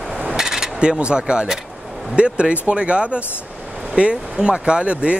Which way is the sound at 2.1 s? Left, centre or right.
Right.